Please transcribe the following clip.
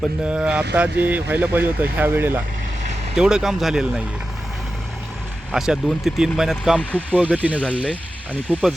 पण आता जे व्हायला पाहिजे होतं ह्या वेळेला तेवढं काम झालेलं नाही आहे. अशा 2 ते 3 महिन्यात काम खूप गतीने झालेलं आहे आणि खूपच.